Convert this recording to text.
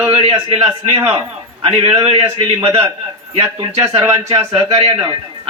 वेळोवेळी असलेला स्नेह आणि वेळोवेळी असलेली मदत या तुमच्या सर्वांच्या सहकार्यानं.